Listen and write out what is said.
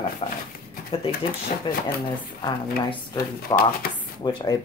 Of funny. But they did ship it in this nice sturdy box, which I